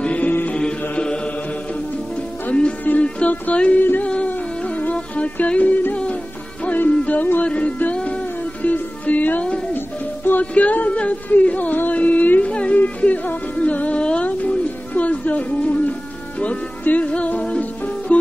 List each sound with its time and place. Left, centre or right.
0.0 s music: left
0.5 s mantra: left
3.0 s music: left
10.4 s music: left